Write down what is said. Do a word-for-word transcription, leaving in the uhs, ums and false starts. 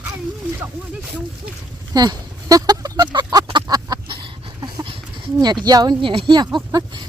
Nhảy dâu nhảy dâu.